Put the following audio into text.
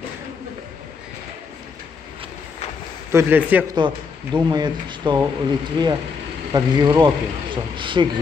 То для тех, кто думает, что в Литве, как в Европе, что шик.